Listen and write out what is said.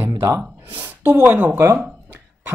됩니다. 또 뭐가 있는가 볼까요?